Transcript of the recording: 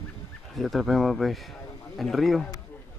Hacia atrás podemos ver el río.